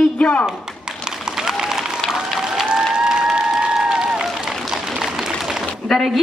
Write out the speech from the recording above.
Идем. Дорогие